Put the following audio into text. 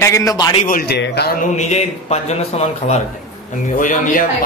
এটা কিন্তু বাড়ি বলছে, কারণ ও নিজেই পাঁচজনের সমান খাবার খায়, ওই জন্য নিজে।